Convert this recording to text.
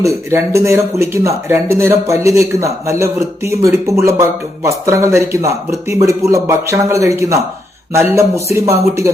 രണ്ടു നേരം കുളിക്കുന്ന, രണ്ടു നേരം പല്ല് തേക്കുന്ന, നല്ല വൃത്തിയും വെടിപ്പുമുള്ള വസ്ത്രങ്ങൾ ധരിക്കുന്ന, വൃത്തിയും വെടിപ്പുള്ള ഭക്ഷണങ്ങൾ കഴിക്കുന്ന നല്ല മുസ്ലിം ആൺകുട്ടികൾ.